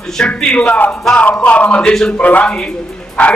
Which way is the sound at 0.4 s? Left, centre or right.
Left.